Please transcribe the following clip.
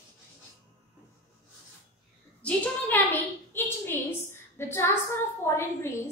Geitonogamy, it means the transfer of pollen grains